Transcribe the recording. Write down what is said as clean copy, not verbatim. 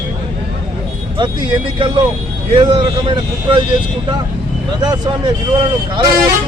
ప్రతి ఎన్నికల్లో ఏదో రకమైన కుట్రలు చేసుకుంటా ప్రజాస్వామ్య విలువలను కాలరాస్తూ.